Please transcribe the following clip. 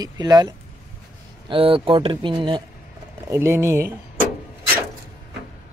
फिलहाल quarter pin लेनी है।